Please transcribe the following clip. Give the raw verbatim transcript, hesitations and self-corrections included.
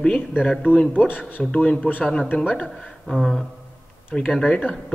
B, there are two inputs. So two inputs are nothing but uh, we can write.